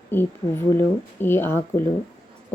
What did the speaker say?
ఈ పువ్వులు, ఈ ఆకులు.